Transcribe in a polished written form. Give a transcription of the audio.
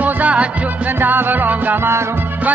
Saggio, cantava longa mano.